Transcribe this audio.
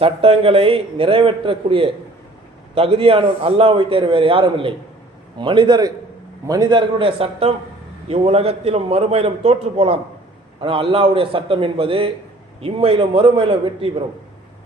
சட்டங்களை நிறைவேற்றக்கூடிய தகுதியான அல்லாஹ்வை தவிர வேறு யாரும் இல்லை. மனிதர்களுடைய சட்டம் இவ்வுலகத்திலும் மறுமையிலும் தோற்று போலாம். ஆனால் அல்லாஹ்வுடைய சட்டம் என்பது இம்மையிலும் மறுமையிலும் வெற்றி பெறும்.